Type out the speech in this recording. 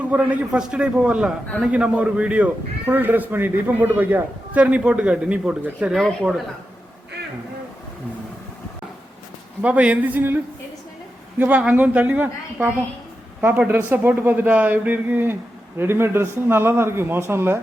போகிற அன்னைக்கு first day போவல்ல, அன்னைக்கு நம்ம ஒரு video full dress பண்ணிட்டு இப்போ போட்டு பாக்கியா? சரி, நீ போட்டு காட்டு, நீ போட்டு காட்டு. சரி, அவ போடு. பாப்பா எந்திரிச்சு நில்லு. இங்கே வா, அங்கே வந்து தள்ளி வா. பாப்போம். பாப்பா ட்ரெஸ்ஸை போட்டு பார்த்துட்டா எப்படி இருக்கு? ரெடிமேட் ட்ரெஸ்ஸும் நல்லா தான் இருக்குது, மோசம் இல்லை.